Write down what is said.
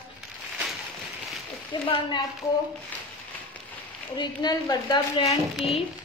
उसके बाद मैं आपको ओरिजिनल वर्दा ब्रांड की।